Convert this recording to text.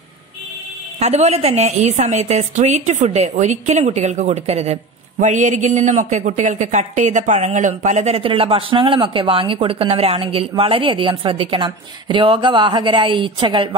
അതുപോലെ തന്നെ ഈ സമയത്ത് സ്ട്രീറ്റ് ഫുഡ് ഒരിക്കലും കുട്ടികൾക്ക് കൊടുക്കരുത്. വഴിയരികിൽ നിന്നുമൊക്കെ കുട്ടികൾക്ക് കട്ട് ചെയ്ത പഴങ്ങളും പലതരത്തിലുള്ള ഭക്ഷണങ്ങളുമൊക്കെ വാങ്ങിക്കൊടുക്കുന്നവരാണെങ്കിൽ വളരെയധികം ശ്രദ്ധിക്കണം. രോഗവാഹകരായ ഈച്ചകൾ.